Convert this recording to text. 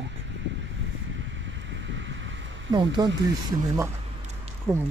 Non tantissimi, ma comunque.